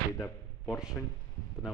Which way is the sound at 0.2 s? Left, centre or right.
Left.